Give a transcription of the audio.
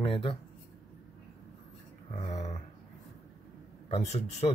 Ito. Pansudsod.